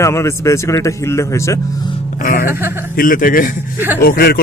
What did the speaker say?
আমার বেসিক্যালি এটা হিললে হয়েছে, হিললে থেকে ওখরের।